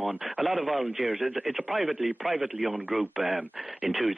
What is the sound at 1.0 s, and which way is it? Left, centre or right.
Speech, centre.